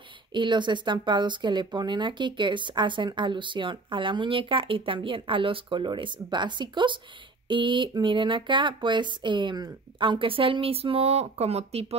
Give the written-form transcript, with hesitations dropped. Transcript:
Y los estampados que le ponen aquí, que hacen alusión a la muñeca y también a los colores básicos. Y miren acá, pues, aunque sea el mismo como tipo